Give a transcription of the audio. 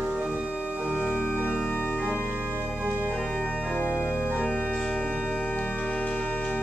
(no speech)